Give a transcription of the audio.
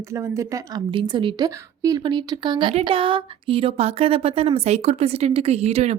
இடத்துல வந்துட்டேன் அப்படின்னு சொல்லிட்டு ஃபீல் பண்ணிட்டு இருக்காங்க. அடடா, ஹீரோ பார்க்கறத பார்த்தா நம்ம சைக்கோ பிரசிடென்ட்டுக்கு ஹீரோயினை.